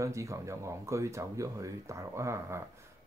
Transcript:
張子強就戇居走咗去大陸啦嚇。